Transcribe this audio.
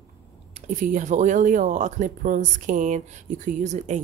If you have oily or acne prone skin, you could use it and